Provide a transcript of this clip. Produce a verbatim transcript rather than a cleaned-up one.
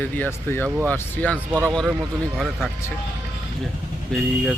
দিয়ে আসতে যাবো। আর শ্রিয়াংশ বরাবরের মতনই ঘরে থাকছে, যে বেরিয়ে গেছে।